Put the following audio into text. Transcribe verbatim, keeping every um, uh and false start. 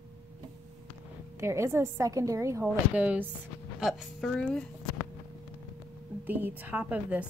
There is a secondary hole that goes up through the top of this.